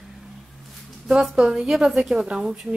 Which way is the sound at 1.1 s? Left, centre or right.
Centre.